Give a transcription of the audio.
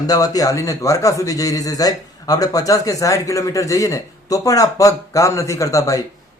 અમદાવાદથી હાલીને દ્વારકા સુધી જઈ રહી છે સાહેબ. આપણે 50 કે 60 કિલોમીટર જઈએ ને તો પણ આ પગ કામ નથી કરતા ભાઈ.